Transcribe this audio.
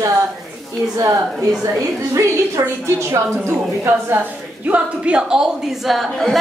It really literally teach you how to do, because you have to peel all these.